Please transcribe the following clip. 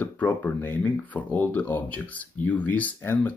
The proper naming for all the objects, UVs and